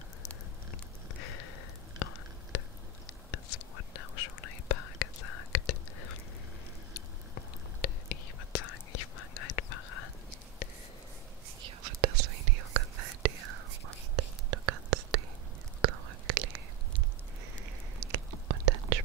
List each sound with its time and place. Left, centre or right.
1.1 s a sound: left
3.3 s whispering: left
11.6 s whispering: right